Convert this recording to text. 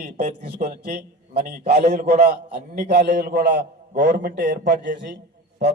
పేరు తీసుకొని వచ్చి మన ఈ కాలేజీలు కూడా అన్ని కాలేజీలు కూడా గవర్నమెంట్ ఏర్పాటు చేసి.